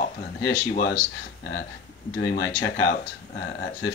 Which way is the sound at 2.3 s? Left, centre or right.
Left.